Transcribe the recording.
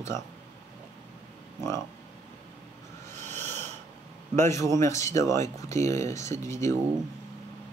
Tard. Voilà. Bah, je vous remercie d'avoir écouté cette vidéo.